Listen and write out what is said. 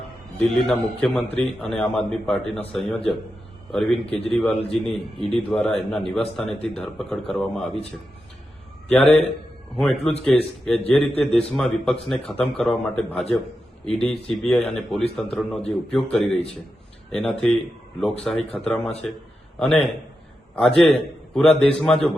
દિલ્હીના મુખ્યમંત્રી અને આમ આદમી પાર્ટીના સંયોજક અરવિંદ કેજરીવાલજીની ઈડી દ્વારા એમના નિવાસસ્થાનેથી ધરપકડ કરવામાં આવી છે, ત્યારે હું એટલું જ કહીશ કે જે રીતે દેશમાં વિપક્ષને ખતમ કરવા માટે ભાજપ ઈડી, સીબીઆઈ અને પોલીસ તંત્રનો જે ઉપયોગ કરી રહી છે, એનાથી લોકશાહી ખતરામાં છે અને આજે પૂરા દેશમાં જો